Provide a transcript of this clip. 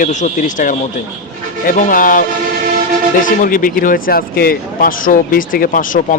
230 টাকার মধ্যে। এবং দেশি মুরগি বিক্রি হয়েছে আজকে 520 থেকে 550।